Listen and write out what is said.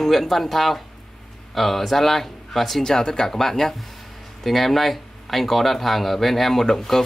Nguyễn Văn Thao ở Gia Lai và xin chào tất cả các bạn nhé. Thì ngày hôm nay anh có đặt hàng ở bên em một động cơ.